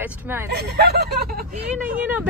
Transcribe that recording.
Best में आए थे। ये नहीं है ना।